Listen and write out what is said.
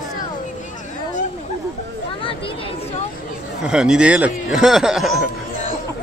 Mama, die is zo. Niet eerlijk.